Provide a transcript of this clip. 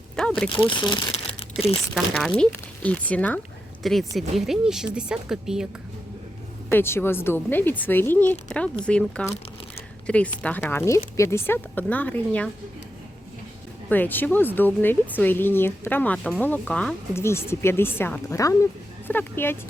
Та абрикосу 300 грамів і ціна 32 гривні 60 копійок. Печиво здобне від своєї лінії родзинка 300 грамів 51 гривня. Печиво здобне від своєї лінії ароматом молока 250 грамів 45.